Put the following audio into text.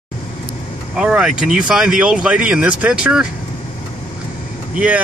All right, can you find the old lady in this picture? Yeah,